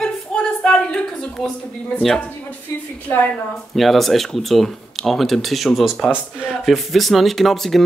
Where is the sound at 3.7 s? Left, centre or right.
Centre.